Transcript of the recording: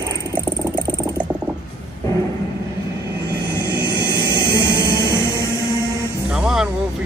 Come on, Wolfie.